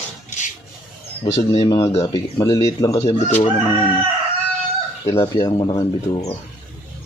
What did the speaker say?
Busog na yung mga gapi. Maliliit lang kasi ang bituka ng mga yan, eh. Tilapia ang malaking bituka.